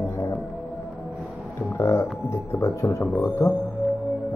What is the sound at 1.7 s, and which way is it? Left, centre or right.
Speech, left.